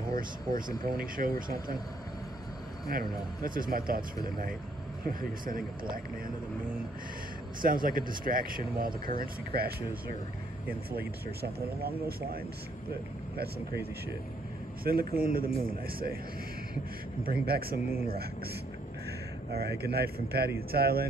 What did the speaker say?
Horse and pony show or something. I don't know. That's just my thoughts for the night. You're sending a black man to the moon. Sounds like a distraction while the currency crashes or inflates or something along those lines. But that's some crazy shit. Send the coon to the moon, I say. Bring back some moon rocks. All right, good night from Pattaya, Thailand.